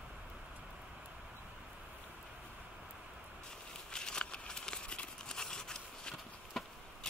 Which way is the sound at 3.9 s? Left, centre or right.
Centre.